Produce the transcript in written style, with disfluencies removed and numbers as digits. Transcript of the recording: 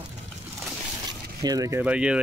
ये देखिए भाई, ये।